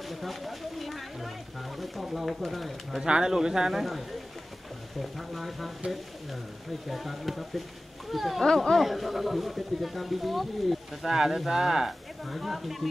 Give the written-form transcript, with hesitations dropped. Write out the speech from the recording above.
นะครับ ถ่ายไว้กล้องเราก็ได้ ช้าๆนะลูกช้าๆนะ ส่งทางไลน์ทางเฟซ ให้แก่กันนะครับเป็นกิจกรรม ถือว่าเป็นกิจกรรมดีๆที่ ช้าๆช้า หายากจริงๆ